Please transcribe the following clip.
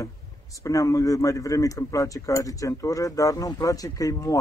Spuneam mai devreme că îmi place că are centură, dar nu-mi place că e moale.